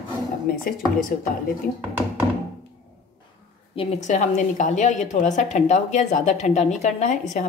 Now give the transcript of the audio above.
अब मैं इसे चूल्हे से उतार लेती हूँ। ये मिक्सचर हमने निकाल लिया, ये थोड़ा सा ठंडा हो गया, ज़्यादा ठंडा नहीं करना है इसे। हम।